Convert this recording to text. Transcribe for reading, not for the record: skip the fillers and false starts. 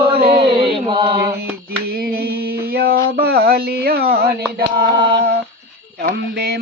રે માં. ઝીણી બલિયાની ડાળ અંબે.